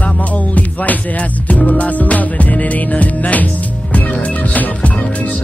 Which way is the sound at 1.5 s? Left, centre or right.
Left.